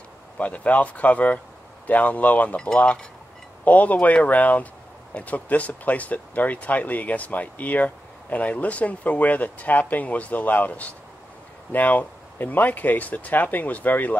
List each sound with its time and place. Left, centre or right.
0.4 s speech: left